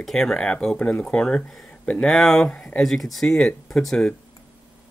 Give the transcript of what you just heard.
Camera app open in the corner. But now, as you can see, it puts a